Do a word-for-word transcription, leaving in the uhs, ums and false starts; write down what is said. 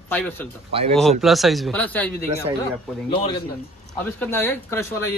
Five XL तक, ओहो, five XL तक प्लस साइज में। प्लस साइज भी देंगे प्लस साइज भी आपको आपको देंगे। लोअर के अंदर। अब इसके अंदर आएगा क्रश वाला, ये।